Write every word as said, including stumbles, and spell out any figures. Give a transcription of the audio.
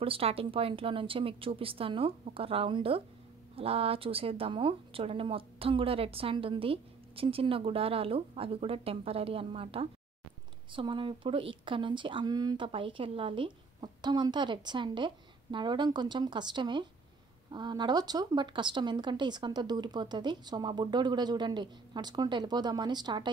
ఇప్పుడు స్టార్టింగ్ పాయింట్లో నుంచి మీకు చూపిస్తాను ఒక రౌండ్ అలా చూసేద్దాము. చూడండి, మొత్తం కూడా రెడ్ శాండ్ ఉంది. చిన్న చిన్న గుడారాలు, అవి కూడా టెంపరరీ అన్నమాట. సో మనం ఇప్పుడు ఇక్కడ నుంచి అంత పైకి వెళ్ళాలి. మొత్తం అంతా రెడ్ శాండే. నడవడం కొంచెం కష్టమే, నడవచ్చు బట్ కష్టం, ఎందుకంటే ఇసుకంతా దూరిపోతుంది. సో మా బుడ్డోడు కూడా చూడండి నడుచుకుంటూ వెళ్ళిపోదామని స్టార్ట్.